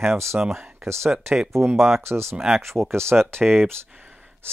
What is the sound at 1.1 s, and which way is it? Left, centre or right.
Speech, centre.